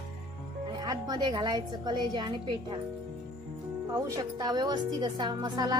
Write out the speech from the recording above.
आणि आतमध्ये घालायचं कलेजा आणि पेठा. पाहू शकता, व्यवस्थित असा मसाला.